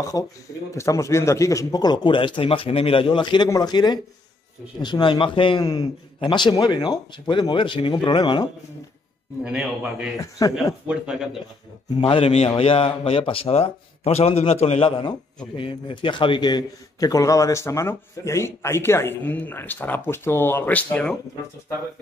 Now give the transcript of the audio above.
Abajo, que estamos viendo aquí, que es un poco locura esta imagen, ¿eh? Mira, yo la gire como la gire, es una imagen. Además se mueve, ¿no? Se puede mover sin ningún problema, ¿no? Meneo para que se vea la fuerza que hace abajo. Madre mía, vaya, vaya pasada. Estamos hablando de una tonelada, ¿no? Lo que me decía Javi que colgaba de esta mano. Y ahí ¿qué hay? Estará puesto a lo bestia, ¿no? Esto está.